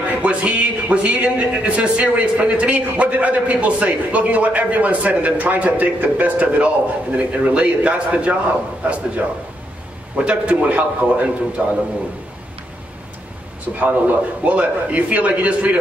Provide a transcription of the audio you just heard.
Was he sincere when he explained it to me? What did other people say? Looking at what everyone said and then trying to take the best of it all and then relay it. That's the job. That's the job. وَتَكْتُمُ الْحَقَّ وَأَنْتُمْ تَعْلَمُونَ. Subhanallah. Well, you feel like you just read a